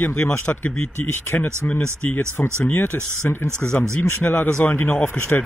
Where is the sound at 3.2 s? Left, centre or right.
Left.